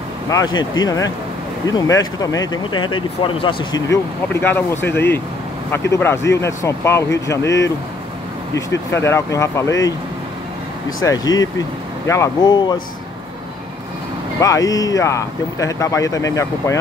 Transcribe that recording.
Na Argentina, né? E no México também, tem muita gente aí de fora nos assistindo, viu? Obrigado a vocês aí, aqui do Brasil, né? De São Paulo, Rio de Janeiro, Distrito Federal, que eu já falei, de Sergipe, de Alagoas, Bahia, tem muita gente da Bahia também me acompanhando.